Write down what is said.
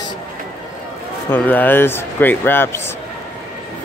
Whatever that is. Great wraps.